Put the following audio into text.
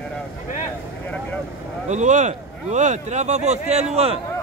Ô Luan, Luan, trava você, Luan.